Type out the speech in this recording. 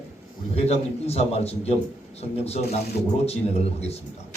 우리 회장님 인사 말씀 겸 성명서 낭독으로 진행을 하겠습니다.